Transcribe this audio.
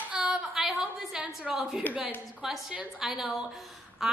I hope this answered all of your guys' questions. I know.